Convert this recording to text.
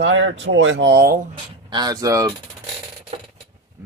Entire toy haul as of